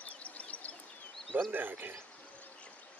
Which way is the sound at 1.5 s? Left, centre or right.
Right.